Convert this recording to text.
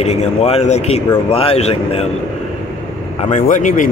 them? Why do they keep revising them? I mean, wouldn't you be